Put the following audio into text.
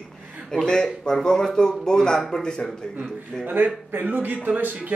એટલે પરફોર્મન્સ તો બહુ નાનપણથી શરૂ થઈ ગયું એટલે. અને પહેલું ગીત તમે શીખ્યા?